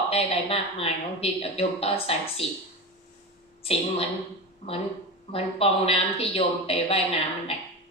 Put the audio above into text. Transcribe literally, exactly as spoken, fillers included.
ได้อะไรมากมายบางทีโยมก็อาศัยศีล ศีลเหมือนเหมือนเหมือนฟองน้ำที่โยมไปว่ายน้ำมันแหละ